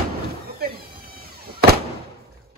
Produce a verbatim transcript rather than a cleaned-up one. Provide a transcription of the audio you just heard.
Open.